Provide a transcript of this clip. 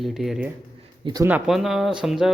Area. इथून आपण समजा.